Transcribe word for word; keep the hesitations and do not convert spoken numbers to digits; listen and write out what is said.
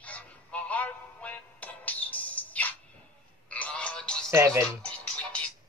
Seven.